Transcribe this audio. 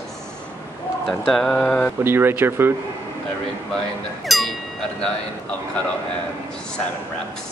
Dun dun. What do you rate your food? I rate mine 8 out of 9 avocado and salmon wraps.